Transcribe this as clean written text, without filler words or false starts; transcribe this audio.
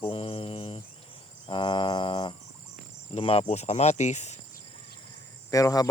Pong dumapo sa kamatis. Pero habang